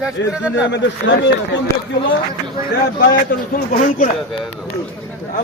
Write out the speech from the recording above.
এই দুনিয়ার মধ্যে সর্বোত্তম ব্যক্তি হলো যে বায়াত রসুল গ্রহণ করে।